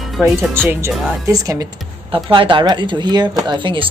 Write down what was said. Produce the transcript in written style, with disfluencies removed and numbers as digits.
Grated ginger. This can be applied directly to here, but I think it's